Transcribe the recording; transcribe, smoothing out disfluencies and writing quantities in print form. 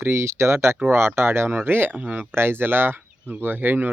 3 ಇಷ್ಟೆಲ್ಲ ಟ್ರ್ಯಾಕ್ಟರ್ಗಳು ಆಟ ಆಡ್ಯಾವ ನೋಡ್ರಿ. ಪ್ರೈಸ್ ಎಲ್ಲ ಹೇಳಿ ನೋಡ್ರಿ.